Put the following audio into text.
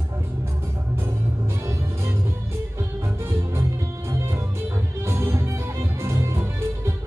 (no speech)